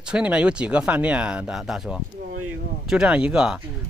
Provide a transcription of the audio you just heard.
村里面有几个饭店啊，大叔？就这样一个。就这样一个。